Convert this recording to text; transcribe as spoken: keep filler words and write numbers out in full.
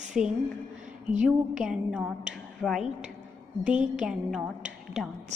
Sing, you cannot write, they cannot dance.